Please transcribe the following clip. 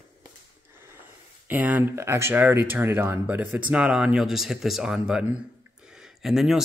And actually, I already turned it on, but if it's not on, you'll just hit this on button. And then you'll